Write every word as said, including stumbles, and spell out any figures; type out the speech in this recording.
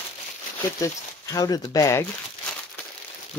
Get this out of the bag.